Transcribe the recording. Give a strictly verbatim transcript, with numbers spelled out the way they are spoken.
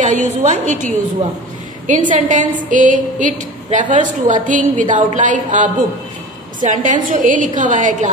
क्या यूज हुआ? It use हुआ। In sentence A, it refers to a thing without life, a book. Sentence जो ए लिखा हुआ है क्लास।